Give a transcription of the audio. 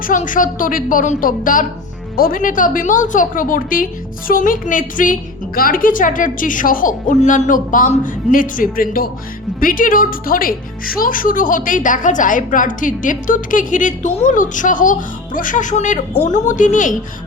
সাংসদ তড়িৎবরণ তোপদার, অভিনেতা বিমল চক্রবর্তী, শ্রমিক নেত্রী গার্গী চ্যাটার্জি সহ অন্যান্য বাম নেতৃবৃন্দ। বিটি রোড ধরে শো শুরু হতেই দেখা যায় প্রার্থী দেবদূতকে ঘিরে তুমুল উৎসাহ। প্রশাসনের অনুমতি নিয়েই।